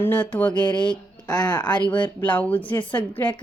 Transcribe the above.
नथ वगैरे, आरीवर्क ब्लाऊज हे सगळ्या.